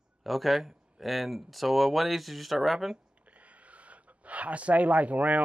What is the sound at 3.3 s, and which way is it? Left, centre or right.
Speech, right.